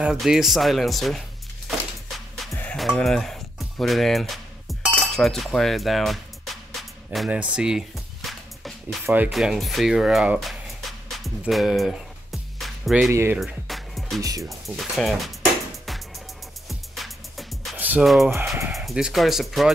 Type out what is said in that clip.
I have this silencer. I'm gonna put it in, try to quiet it down, and then see if I can figure out the radiator issue with the fan. So this car is a project.